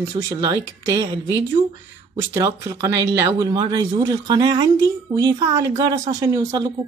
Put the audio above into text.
تنسوش ال like بتاع الفيديو واشتراك في القناة اللي أول مرة يزور القناة عندي، ويفعل الجرس عشان يوصلكوا.